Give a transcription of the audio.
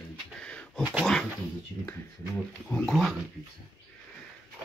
Ого! Ого!